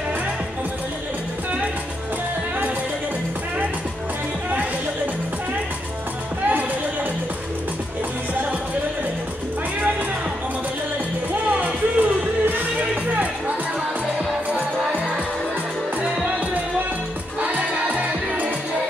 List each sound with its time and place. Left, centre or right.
11.6 s music: right
17.4 s music: right